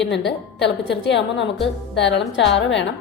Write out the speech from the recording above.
ുന്നുണ്ട്. തിളപ്പിച്ചിറച്ചി ആകുമ്പോൾ നമുക്ക് ധാരാളം ചാറ് വേണം.